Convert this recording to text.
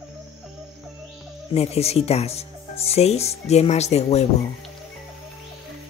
Necesitas 6 yemas de huevo.